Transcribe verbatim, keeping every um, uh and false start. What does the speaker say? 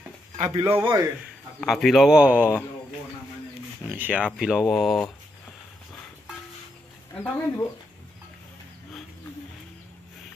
Abilowo ya? Abilowo. Abilowo namanya ini. Ini si Abilowo. Entongnya, Bu.